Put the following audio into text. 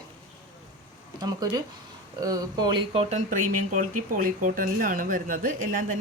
നമുക്കൊരു poly cotton, premium quality poly കോട്ടണിലാണ് വരുന്നത്. എല്ലാം തന്നെ.